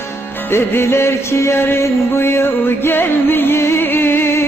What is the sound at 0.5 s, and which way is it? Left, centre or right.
Music, left.